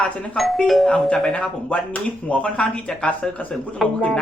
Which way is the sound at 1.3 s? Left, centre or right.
Left.